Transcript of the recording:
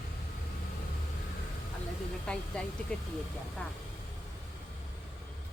നല്ല ഇതിൽ ടൈറ്റായിട്ട് കെട്ടി വയ്ക്കാം കേട്ടോ.